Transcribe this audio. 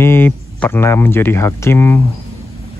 Ini pernah menjadi hakim.